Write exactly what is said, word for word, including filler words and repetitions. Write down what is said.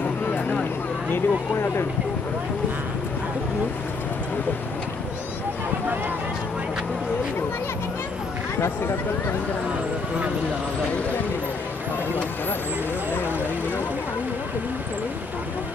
මේ ටික ඔක්කොම යට වෙනවා. ගස් එකක් කරලා අයින් කරන්න. අයින් කරා අයින් වෙනවා. දැන් අයින් වෙනවා. අයින් වෙනවා කෙලින්ම කෙලින්ම.